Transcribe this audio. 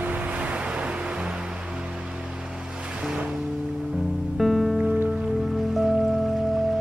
(no speech)